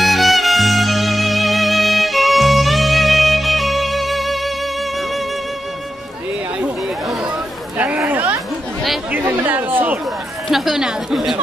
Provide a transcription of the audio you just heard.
No veo nada.